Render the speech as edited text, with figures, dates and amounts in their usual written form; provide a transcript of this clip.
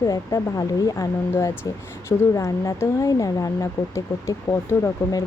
একটা ভালোই আনন্দ আছে। শুধু রান্না তো হয় না, রান্না করতে করতে কত রকমের।